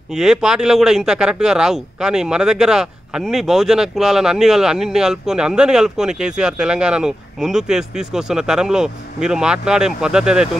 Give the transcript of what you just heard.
ఏ పార్టీలో కూడా ఇంత కరెక్ట్గా రావు. కానీ మన దగ్గర అన్ని బహుజన కులాలను అన్నింటినీ కలుపుకొని అందరినీ కలుపుకొని కేసీఆర్ తెలంగాణను ముందుకు తీసుకొస్తున్న తరంలో మీరు మాట్లాడే పద్ధతి ఏదైతే